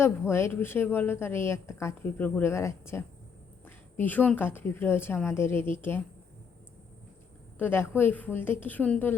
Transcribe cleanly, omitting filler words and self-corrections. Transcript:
ভয়ের বিষয় বলো, তার এই একটা কাঠপিঁপড়ে ঘুরে বেড়াচ্ছে। ভীষণ কাঠপিঁপড়ে হয়েছে আমাদের এদিকে। তো দেখো এই ফুলটা কি সুন্দর।